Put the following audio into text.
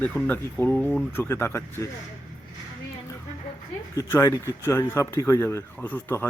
দেখুন না কি করুণ চোখে তাকাচ্ছে। কিচ্ছু হয়নি, কিচ্ছু হয়নি, সব ঠিক হয়ে যাবে, অসুস্থ হয়।